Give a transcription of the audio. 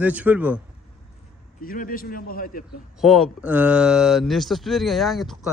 Nechi pul bu? 25 million baho aytyapman. Xo'p, nechta sut bergan yangi tuqqan?